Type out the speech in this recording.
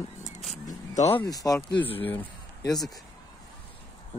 Daha bir farklı üzülüyorum. Yazık.